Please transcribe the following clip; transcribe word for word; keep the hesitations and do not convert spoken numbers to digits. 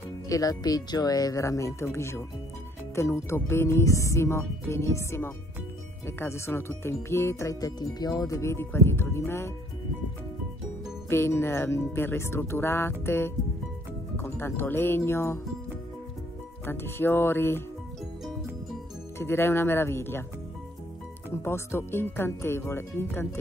E l'alpeggio è veramente un bijou, tenuto benissimo, benissimo. Le case sono tutte in pietra, i tetti in piode, vedi qua dietro di me, ben, ben ristrutturate, con tanto legno, tanti fiori. Ti direi una meraviglia. Un posto incantevole, incantevole.